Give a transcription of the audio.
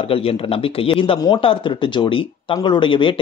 என்ற நம்பிக்கையில் இந்த மோட்டார் திருட்டு ஜோடி தங்களுடைய வேட்டை.